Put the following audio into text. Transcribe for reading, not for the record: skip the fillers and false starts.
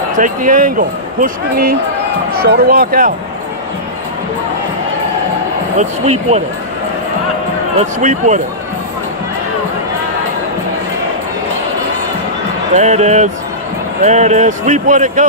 Take the angle. Push the knee. Shoulder walk out. Let's sweep with it. Let's sweep with it. There it is. There it is. Sweep with it. Go.